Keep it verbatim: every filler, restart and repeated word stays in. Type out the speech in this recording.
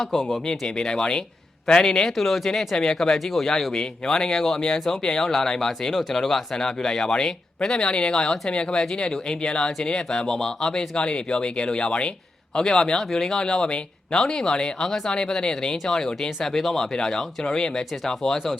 ဂုဏ်ကိုမြှင့်တင်ပေးနိုင်ပါတယ်။ဗန်အနေနဲ့သူလိုချင်တဲ့ချန်ပီယံခါးပတ်ကြီးကိုရယူပြီးမြန်မာနိုင်ငံကိုအမြန်ဆုံးပြန်ရောက်လာနိုင်ပါစေလို့ကျွန်တော်တို့ကဆန္ဒပြုလိုက်ရပါတယ်။ပရိသတ်များအနေနဲ့ကရောချန်ပီယံခါးပတ်ကြီးနဲ့အတူအိမ်ပြန်လာချင်နေတဲ့ဗန်ပေါ်မှာအားပေးစကားလေးတွေပြောပေးခဲ့လို့ရပါတယ်။ဟုတ်ကဲ့ပါဗျာ၊ဗီဒီယိုလေးကလောက်ပါမယ်။နောက်နေ့မှာလည်းအားကစားနဲ့ပတ်သက်တဲ့သတင်းအကြောင်းတွေကိုတင်ဆက်ပေးသွားမှာဖြစ်တာကြောင့်ကျွန်တော်တို့ရဲ့ Manchester Forward Zone